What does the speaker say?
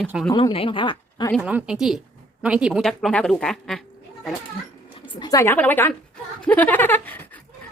ของน้องๆ อยู่ไหนรองเท้าอ่ะ อันนี้ของน้องแองจี้ น้องแองจี้บ่ฮู้จักรองเท้ากระดูกกะ อ่ะ ใส่แล้ว ใส่หยังไปเอาไว้ก่อน